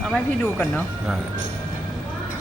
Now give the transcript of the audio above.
เอาไว้พี่ดูก่อนเนาะ ได้